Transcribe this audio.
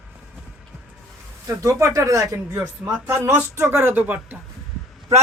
তো দোপাট্টাটা দেখেন ভিউয়ার্স, মাথা নষ্ট করা দোপাট্টা।